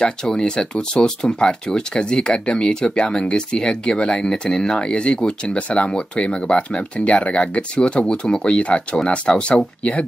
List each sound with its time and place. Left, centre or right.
0.0 s speech: centre